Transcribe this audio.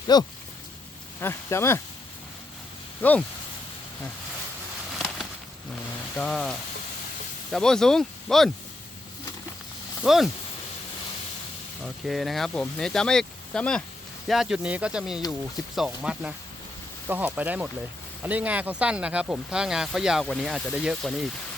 เร็ว อ่ะจับมา ลง อ่ะ นี่ก็ จับบนสูงบน บน โอเคนะครับผมนี่จับมาอีกจับมาหญ้าจุดนี้ก็จะมีอยู่ 12 มัดนะ ก็หอบไปได้หมดเลย อันนี้งาเขาสั้นนะครับผมถ้างาเขายาวกว่านี้อาจจะได้เยอะกว่านี้อีก